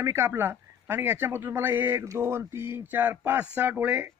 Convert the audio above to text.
आम्ही कापला आणि याच्यामधून मला 1 2 3 4 5 6 डोळे.